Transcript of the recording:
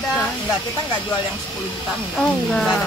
Enggak, kita nggak jual yang 10 juta, enggak. Oh, enggak.